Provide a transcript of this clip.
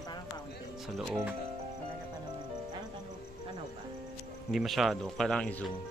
Sa loob. Maganda pa naman. Parang tanaw ba? Hindi masyado. Kailangan i-zoom.